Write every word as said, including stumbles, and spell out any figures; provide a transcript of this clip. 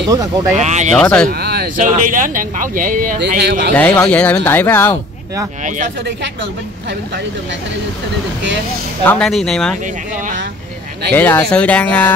Túi là cô đây á. À, sư, sư đi đến để bảo vệ thầy, để bảo vệ thầy Minh Tuệ phải không? Ủa sao sư đi khác đường bên thầy Minh Tuệ đi đường này, sư đi, sư đi đường kia? Không, đang đi này mà. Vậy là sư đang.